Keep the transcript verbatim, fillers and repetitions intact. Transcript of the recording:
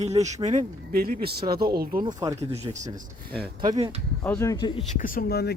İyileşmenin belli bir sırada olduğunu fark edeceksiniz. Evet. Tabii az önce iç kısımlarını